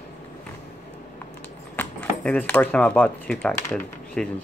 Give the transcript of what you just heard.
I think this is the first time I bought the 2-pack to season.